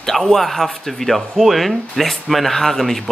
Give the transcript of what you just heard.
Dauerhafte Wiederholen lässt meine Haare nicht